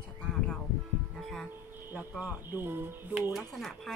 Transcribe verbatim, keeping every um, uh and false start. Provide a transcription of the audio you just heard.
ชะตาเรานะคะ แล้วก็ดูดูลักษณะไพ่